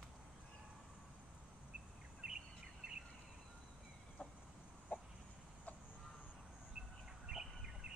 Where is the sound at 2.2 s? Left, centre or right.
Centre.